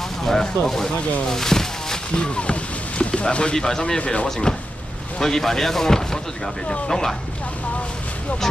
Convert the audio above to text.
来啊，那个西湖。来，飞机牌啥物客来，我先来。飞机牌遐讲拢来，我做一个白酱，拢来。